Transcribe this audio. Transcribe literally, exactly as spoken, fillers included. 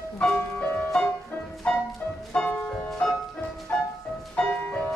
(no speech)